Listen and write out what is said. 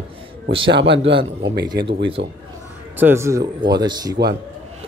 我下半段我每天都会走，这是我的习惯。